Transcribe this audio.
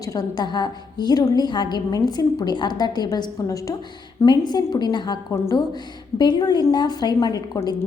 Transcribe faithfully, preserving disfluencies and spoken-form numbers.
ಹೆಚ್ಚಿರುವಂತಹ ಈರುಳ್ಳಿ ಹಾಗೆ ಮೆಣಸಿನ ಪುಡಿ, ಅರ್ಧ ಟೇಬಲ್ ಸ್ಪೂನಷ್ಟು ಮೆಣಸಿನ ಪುಡಿನ ಹಾಕ್ಕೊಂಡು ಬೆಳ್ಳುಳ್ಳಿನ ಫ್ರೈ ಮಾಡಿಟ್ಕೊಂಡಿದ್ದ.